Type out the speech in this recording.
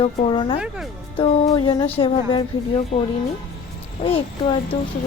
করো না, তো ওই জন্য সেভাবে আর ভিডিও করিনি। ওই একটু আধটু শুধু।